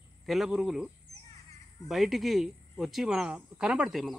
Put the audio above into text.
తెల్ల పురుగులు బయటికి వచ్చి మన కనపడతాయి. మనం.